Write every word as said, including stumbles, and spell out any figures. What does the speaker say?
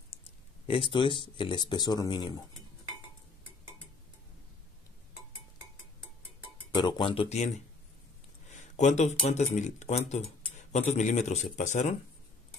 Esto es el espesor mínimo. Pero ¿cuánto tiene? ¿Cuántos, cuántas mil, cuánto, cuántos milímetros se pasaron?